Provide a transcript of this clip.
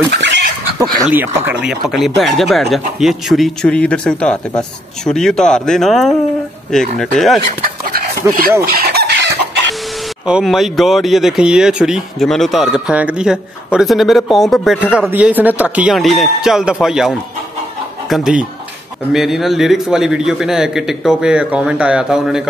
पकड़ लिया पकड़ लिया पकड़ लिया, बैठ जा बैठ जा। ये छुरी छुरी इधर से उतार दे, बस छुरी उतार दे ना। एक मिनट यार रुक जाओ। ओ my God, ये देखें ये छुरी जो मैंने उतार के फेंक दी है और इसने मेरे पाँव पे बैठ कर दिया, इसने तरक्की आंडी ने। चल दफा या हूँ गंदी। मेरी ना लिरिक्स वाली वीडियो पे ना एक टिकटॉक पे कमेंट आया था, उन्होंने कहा।